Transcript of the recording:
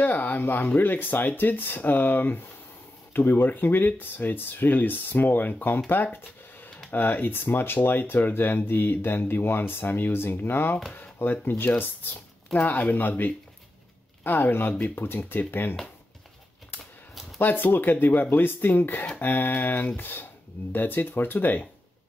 Yeah, I'm really excited to be working with it. It's really small and compact. It's much lighter than the ones I'm using now. Let me just... Nah, I will not be putting tip in. Let's look at the web listing, and that's it for today.